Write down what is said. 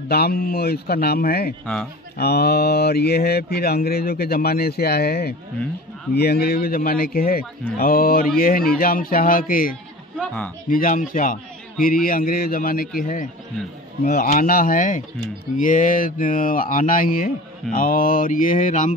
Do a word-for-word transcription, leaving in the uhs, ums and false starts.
दाम इसका नाम है। हाँ। और ये है फिर अंग्रेजों के ज़माने से आया है। हम्म। ये अंग्रेजों के ज़माने के है। और ये है निजाम शाह के। हाँ। निजाम शाह। फिर ये अंग्रेज ज़माने की है। हम्म। आना है। हम्म। ये आना ही है। और ये है राम।